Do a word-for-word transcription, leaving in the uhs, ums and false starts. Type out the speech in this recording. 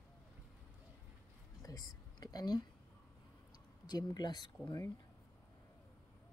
Guys, kita niyo? Gem glass corn.